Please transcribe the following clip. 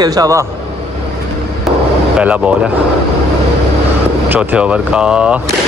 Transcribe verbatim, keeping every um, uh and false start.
शाबा पहला बॉल है चौथे ओवर का।